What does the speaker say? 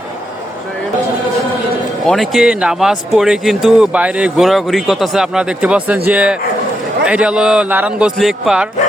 অনেকে নামাজ পড়ে কিন্তু বাইরে ঘোরাঘুরি করতেছে। আপনারা দেখতে পাচ্ছেন যে এটা হলো নারায়ণগঞ্জ লেক পার।